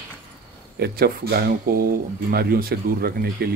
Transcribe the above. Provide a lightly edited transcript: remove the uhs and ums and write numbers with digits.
HF गायों को बीमारियों से दूर रखने के लिए।